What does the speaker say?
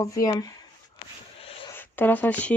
Wiem. Teraz się.